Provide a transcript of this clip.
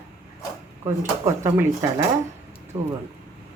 கொஞ்சம் கொத்தமல்லி தழை தூவணும்.